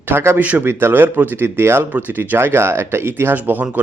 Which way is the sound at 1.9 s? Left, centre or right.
Right.